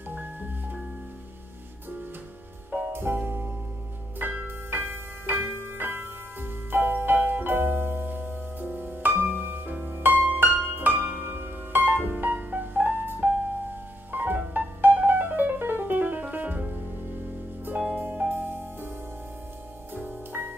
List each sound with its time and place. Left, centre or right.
0.1 s music: right
2.9 s music: right
4.2 s music: right
10.8 s harp: right
11.8 s piano: right
14.1 s music: right
17.9 s music: right
20.0 s music: right